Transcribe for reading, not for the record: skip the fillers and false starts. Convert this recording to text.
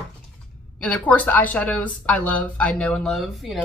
And of course the eyeshadows I love, I know and love, you know.